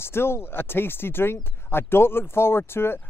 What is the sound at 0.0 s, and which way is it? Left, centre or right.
Speech, left.